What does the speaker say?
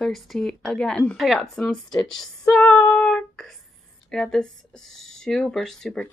Thirsty again. I got some Stitch socks. I got this super, super